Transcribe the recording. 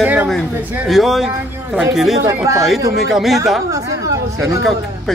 Y hoy, tranquilito, acostadito en mi camita, que nunca